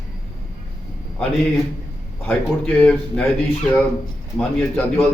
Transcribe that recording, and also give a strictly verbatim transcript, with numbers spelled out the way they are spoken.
आणि हायकोर्टचे न्यायाधीश अ, माननीय चांदीवाल.